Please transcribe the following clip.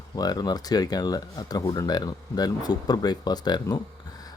വയറ് നിറച്ച് കഴിക്കാനുള്ള അത്ര ഫുഡ് ഉണ്ടായിരുന്നു. എന്തായാലും സൂപ്പർ ബ്രേക്ക്ഫാസ്റ്റ് ആയിരുന്നു.